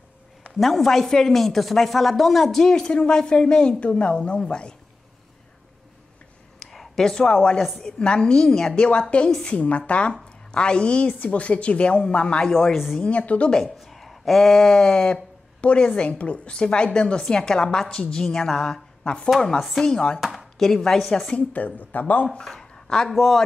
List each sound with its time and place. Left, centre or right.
0.6 s a woman's voice: centre
6.6 s a sound: centre
7.2 s a woman's voice: centre
13.0 s a woman's voice: left
13.7 s a woman's voice: centre
19.3 s a woman's voice: centre
20.2 s chopping: centre
21.4 s speech: left
22.5 s a sound: centre
23.0 s a woman's voice: centre